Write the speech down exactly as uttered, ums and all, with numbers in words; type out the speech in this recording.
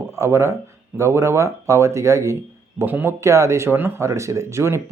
ಅವರ ಗೌರವ ಪಾವತಿಗಾಗಿ ಬಹುಮುಖ್ಯ ಆದೇಶವನ್ನು ಹೊರಡಿಸಿದೆ. ಜೂನ್.